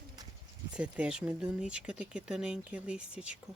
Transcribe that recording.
Це теж медуничка, таке тоненьке листячко.